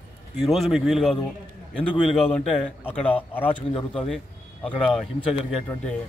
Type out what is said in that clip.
ఈరోజు మీకు వీలు కాదు. ఎందుకు వీలు కాదు అంటే అక్కడ అరాచకం జరుగుతుంది, అక్కడ హింస జరిగేటువంటి.